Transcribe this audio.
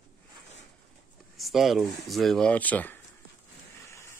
Starog uzgajivača.